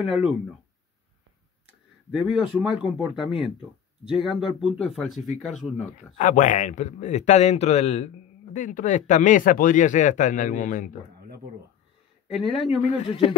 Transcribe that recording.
Alumno, debido a su mal comportamiento, llegando al punto de falsificar sus notas. Ah, bueno, pero está dentro de esta mesa, podría llegar a estar en algún momento. Bueno, habla por vos. En el año 1880.